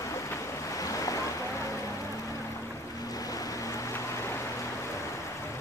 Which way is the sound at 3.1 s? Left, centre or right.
Left.